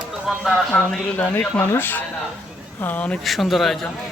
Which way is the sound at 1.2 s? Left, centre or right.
Left.